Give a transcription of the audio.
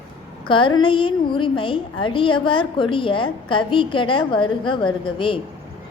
கருணையின் உரிமை அடியவர் கொடிய கவிகெட வருக வருகவே.